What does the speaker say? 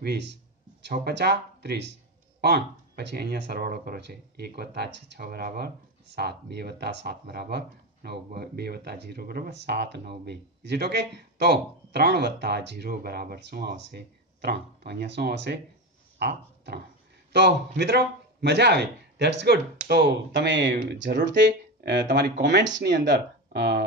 20, 6 પચા 30. પણ પછી અહીંયા સરવાળો કરો છે, 1 વત્તા 6 બરાબર 7, 2 વત્તા 7 બરાબર 9, 2 વત્તા 0 બરાબર 7, 9, 2. Is it okay? તો 3 વત્તા 0 બરાબર શું આવશે? 3. તો અહીંયા શું આવશે? આ 3. તો મિત્રો, મજા આવી, that's good. તો તમે જરૂરથી તમારી કોમેન્ટ્સની અંદર.